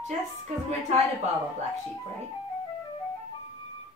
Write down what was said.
Just because we're tired of Baa Baa Black Sheep, right?